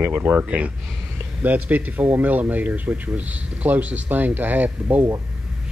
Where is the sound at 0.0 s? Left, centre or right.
Right.